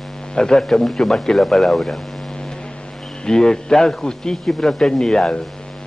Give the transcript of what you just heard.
Arrastra mucho más que la palabra. Libertad, justicia y fraternidad.